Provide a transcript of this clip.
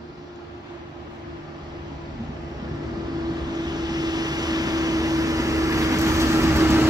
(no speech)